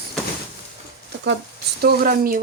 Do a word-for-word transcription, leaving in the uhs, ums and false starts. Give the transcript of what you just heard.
Така сто грамів.